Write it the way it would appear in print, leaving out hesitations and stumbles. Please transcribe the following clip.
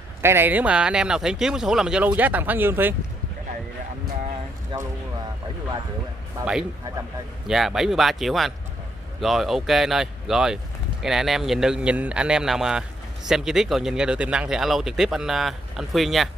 Cây này nếu mà anh em nào thiện chí muốn sở hữu là mình giao lưu giá tầm khoảng nhiêu anh Phiên? Cái này anh giao lưu là 73 triệu, 200 cây. Dạ 73 triệu hả anh? Rồi ok anh ơi. Rồi cái này anh em nhìn được, nhìn anh em nào mà xem chi tiết rồi nhìn ra được tiềm năng thì alo trực tiếp anh Phiên nha.